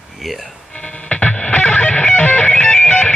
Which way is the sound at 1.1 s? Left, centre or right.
Left.